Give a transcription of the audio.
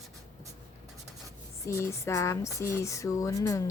43 40 1